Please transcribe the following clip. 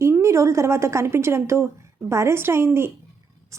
ఇన్ని రోజుల తర్వాత కనిపించడంతో బరెస్ట్ అయింది.